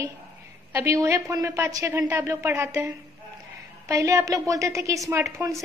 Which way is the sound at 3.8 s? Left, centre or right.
Right.